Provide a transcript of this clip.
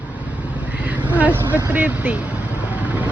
ആശുപത്രി എത്തി.